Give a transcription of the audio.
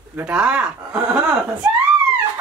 बेटा।